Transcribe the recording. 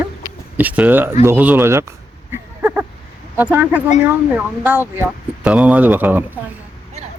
İşte 9 olacak. Atan kazanıyor olmuyor, onda oluyor. Tamam, hadi bakalım.